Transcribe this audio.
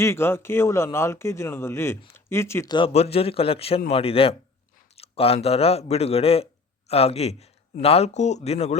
ಈಗ ಕೇವಲ 4 ದಿನದಲ್ಲಿ ಈ ಚಿತ್ರ ಭರ್ಜರಿ ಕಲೆಕ್ಷನ್ ಮಾಡಿದೆ. ಕಾಂತಾರ ಬಿಡುಗಡೆ ಆಗಿ 4 ದಿನಗಳು.